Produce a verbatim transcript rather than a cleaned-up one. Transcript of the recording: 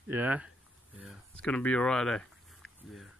Yeah? Yeah. It's gonna be alright, eh? Yeah.